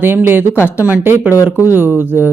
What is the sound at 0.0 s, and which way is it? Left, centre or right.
Speech, right.